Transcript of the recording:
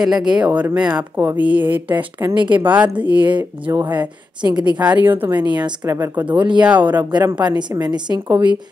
लगे। और मैं आपको अभी ये टेस्ट करने के बाद ये जो है सिंक दिखा रही हूँ। तो मैंने यहाँ स्क्रबर को धो लिया और अब गर्म पानी से मैंने सिंक को भी